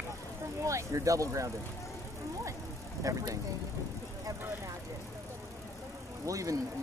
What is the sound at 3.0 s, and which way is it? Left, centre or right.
Speech, right.